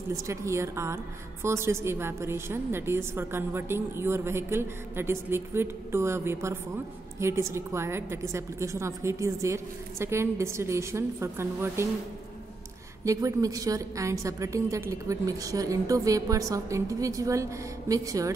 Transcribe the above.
Listed here are: first is evaporation, that is for converting your vehicle, that is liquid, to a vapor form. Heat is required, that is application of heat is there. Second, distillation, for converting liquid mixture and separating that liquid mixture into vapors of individual mixtures.